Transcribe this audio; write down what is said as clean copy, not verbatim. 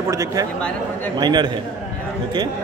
Project है, minor है, okay.